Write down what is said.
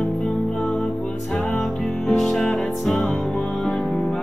From love was how to shout at someone who